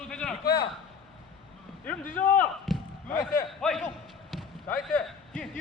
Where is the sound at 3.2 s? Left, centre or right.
Left.